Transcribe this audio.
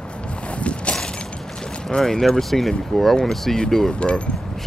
I ain't never seen it before. I want to see you do it, bro.